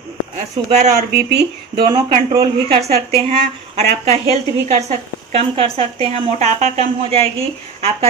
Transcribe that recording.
Sugar और BP दोनों control भी कर सकते हैं और आपका हेल्थ भी कम कर सकते हैं, मोटापा कम हो जाएगी आपका।